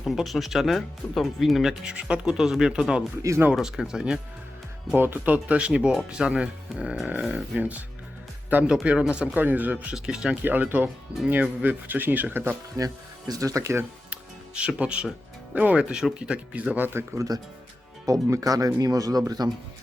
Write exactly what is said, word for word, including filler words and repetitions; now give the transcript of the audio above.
Tą boczną ścianę, to tam w innym jakimś przypadku to zrobiłem to na odwrót i znowu rozkręcaj, nie? Bo to, to też nie było opisane, e, więc tam dopiero na sam koniec, że wszystkie ścianki, ale to nie w wcześniejszych etapach, nie? Więc też takie trzy po trzy. No i mówię, te śrubki takie pizdowate, kurde, poobmykane, mimo że dobry tam.